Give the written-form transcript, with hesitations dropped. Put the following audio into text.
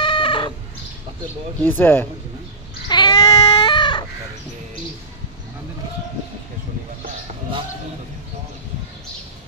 কিসে?